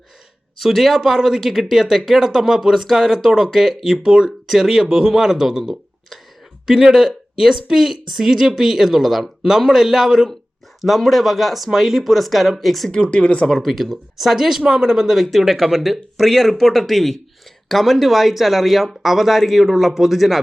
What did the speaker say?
സുജയ പാർവതിക്ക് കിട്ടിയ തെക്കേടത്തമ്മ പുരസ്കാരത്തോടൊക്കെ ഇപ്പോൾ ചെറിയ ബഹുമാനം തോന്നുന്നു. പിന്നീട് SP CJP എന്നുള്ളതാണ്. നമ്മളെല്ലാവരും നമ്മുടെ വക സ്മൈലി പുരസ്കാരം എക്സിക്യൂട്ടീവിന് സമർപ്പിക്കുന്നു. സജേഷ് മാമനം എന്ന വ്യക്തിയുടെ കമൻറ്റ്: പ്രിയ reporter TV, comment വായിച്ചാൽ അറിയാം അവതാരികയോടുള്ള പൊതുജന.